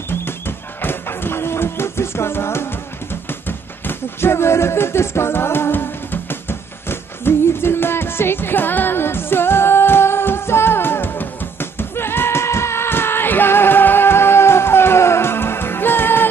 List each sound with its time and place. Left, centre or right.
0.8 s music: left
3.4 s speech: left
6.9 s music: left